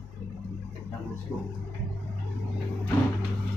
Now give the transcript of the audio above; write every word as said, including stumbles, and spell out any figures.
Yan, let's go.